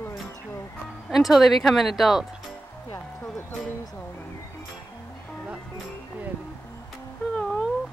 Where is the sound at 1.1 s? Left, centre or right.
Centre.